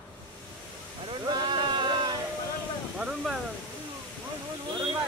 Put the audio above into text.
Varun भाई।